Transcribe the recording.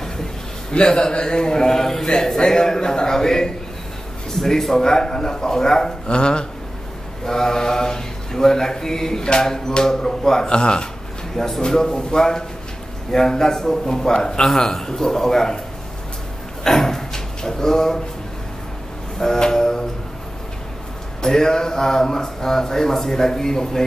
Relax tak, jangan. Relax. Saya dah kahwin, isteri seorang, anak empat orang. Dua lelaki dan dua perempuan. Yang sulung perempuan, yang last pun perempuan. Cukup empat orang. Lepas tu saya masih lagi mempunyai.